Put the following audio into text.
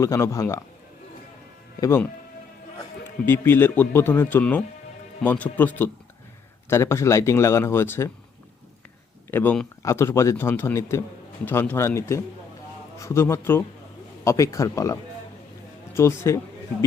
কেন ভাঙা এবং বিপিএল এর উদ্বোধনের জন্য মঞ্চ প্রস্তুত। চারিপাশে লাইটিং লাগানো হয়েছে এবং আতশবাজির ঝনঝনানিতে শুধুমাত্র অপেক্ষার পালা চলছে।